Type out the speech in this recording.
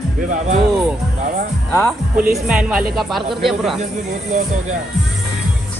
बाबा. वो बाबा. हाँ, police man वाले का पार कर दिया पूरा. बिजनेस में बहुत लॉस हो गया.